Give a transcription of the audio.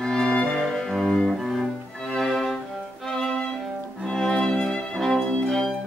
(no speech)